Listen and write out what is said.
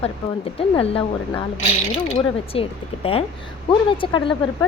பருப்பை வந்துட்டு நல்லா ஒரு 4 மணி நேரம் ஊற வச்சு எடுத்துக்கிட்டேன். ஊற வச்ச கடலைப்பருப்பை